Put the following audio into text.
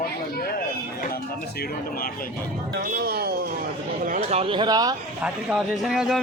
అందరినీ చేయడం అంటే మాటలు. కవర్ చేశారా? రాత్రి కవర్ చేశాను కదా.